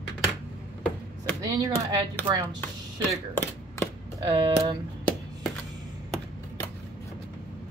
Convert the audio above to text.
So then you're going to add your brown sugar.